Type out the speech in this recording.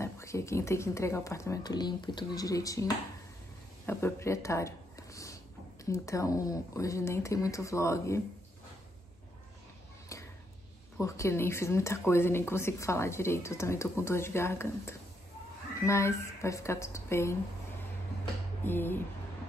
Porque quem tem que entregar o apartamento limpo e tudo direitinho é o proprietário. Então, hoje nem tem muito vlog, porque nem fiz muita coisa, nem consigo falar direito. Eu também tô com dor de garganta. Mas vai ficar tudo bem. E